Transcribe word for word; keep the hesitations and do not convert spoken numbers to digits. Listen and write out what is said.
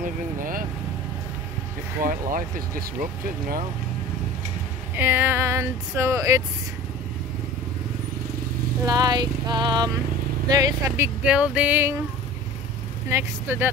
Living there. Your quiet life is disrupted now. And so it's like um, there is a big building next to that.